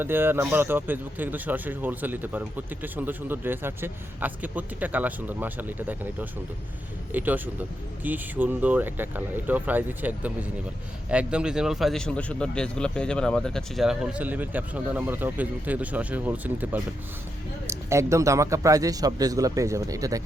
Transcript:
দেওয়া নাম্বার অথবা ফেসবুক থেকে কিন্তু সরাসরি হোলসেল নিতে পারেন। প্রত্যেকটা সুন্দর সুন্দর ড্রেস আসছে আজকে, প্রত্যেকটা কালার সুন্দর মাশাআল্লাহ। এটা দেখেন, এটাও সুন্দর, এটাও সুন্দর, কি সুন্দর একটা কালার। এটাও প্রাইস দিচ্ছে একদম রিজনেবল, একদম রিজনেবল প্রাইসে সুন্দর সুন্দর ড্রেসগুলো পেয়ে যাবেন আমাদের কাছে। যারা হোলসেল নেবেন, ক্যাপশন দেওয়া নাম্বার অথবা ফেসবুক থেকে কিন্তু সরাসরি হোলসেল নিতে পারবেন। একদম ধামাকা প্রাইসে সব ড্রেসগুলো পেয়ে যাবেন। এটা দেখেন।